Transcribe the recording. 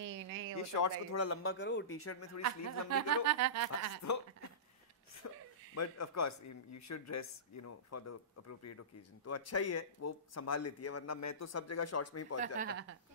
नहीं। ये शॉर्ट्स को थोड़ा लंबा करो, टी शर्ट में थोड़ी स्लीव लंबी करो, बस। तो but of course you should dress for the appropriate occasion. तो अच्छा ही है, वो संभाल लेती है, वरना मैं तो सब जगह शॉर्ट्स में ही पहुंच जाता।